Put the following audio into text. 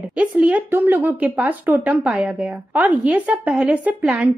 इसलिए तुम लोगों के पास टोटम पाया गया और ये सब पहले से प्लान।